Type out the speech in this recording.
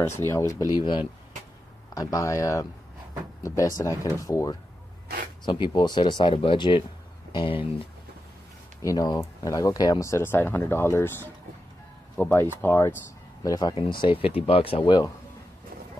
Personally, I always believe that I buy the best that I can afford. Some people set aside a budget and they're like, okay, I'm going to set aside $100, go buy these parts, but if I can save 50 bucks, I will.